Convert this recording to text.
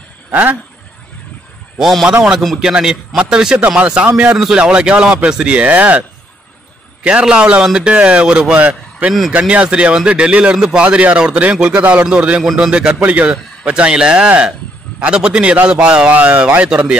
உன் மதம் உனக்கு முக்கியம்னா நீ மற்ற விஷயத்த சாமியார்னு சொல்லி அவ்வளோ கேவலமா பேசுறியே. கேரளாவில் வந்துட்டு ஒரு பெண் கன்னியாஸ்திரியை வந்து டெல்லியில இருந்து பாதிரியார் ஒருத்தரையும் கொல்கத்தாவில இருந்து ஒருத்தரையும் கொண்டு வந்து கற்பழிக்க வச்சாங்களே, அதை பத்தி நீ ஏதாவது வாயை திறந்தியா?